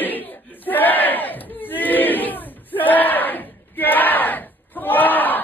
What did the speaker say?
7, 6, 5, 4, 3.